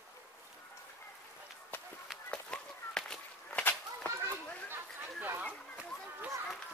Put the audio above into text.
Ja.